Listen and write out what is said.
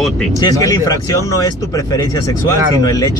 Si es que la infracción no es tu preferencia sexual, sino el hecho.